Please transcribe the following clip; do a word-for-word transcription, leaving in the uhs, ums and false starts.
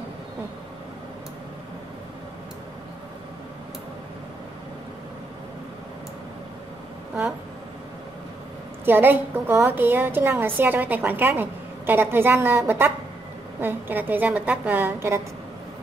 Đây. Đó. Thì ở đây cũng có cái chức năng là share cho cái tài khoản khác này, cài đặt thời gian bật tắt. Đây, cài đặt thời gian bật tắt và cài đặt.